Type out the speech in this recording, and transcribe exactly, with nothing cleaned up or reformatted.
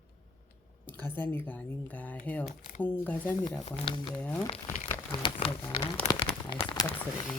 가자미가 아닌가 해요. 홍가자미라고 하는데요. 어, 제가 아이스박스를.